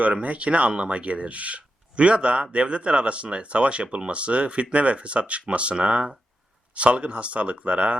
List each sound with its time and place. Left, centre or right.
0.0 s speech: right